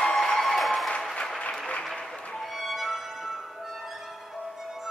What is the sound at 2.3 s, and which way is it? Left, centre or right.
Music, centre.